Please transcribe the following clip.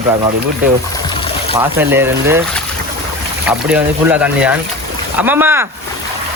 அப்படி வீட்டு வாசல்ல இருந்து அப்படி வந்து ஃபுல்லாக தண்ணி தான். அம்மாம்மா.